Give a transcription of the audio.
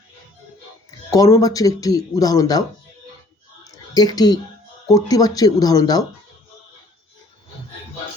কর্মবাচ্যের একটি উদাহরণ দাও। একটি কর্তৃবাচ্যের উদাহরণ দাও।